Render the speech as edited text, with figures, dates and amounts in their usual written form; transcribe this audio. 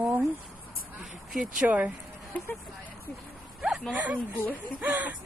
Future. Mga unggoy.